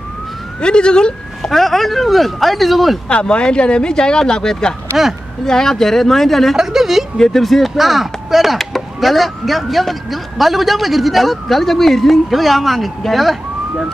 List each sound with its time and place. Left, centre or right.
0.6 s speech: left
1.5 s speech: centre
3.1 s speech: left; by 6.5 s centre
6.5 s a sound: centre
7.2 s speech: centre